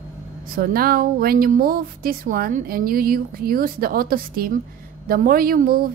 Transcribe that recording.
So now when you move this one and you use the AutoStim, the more you move,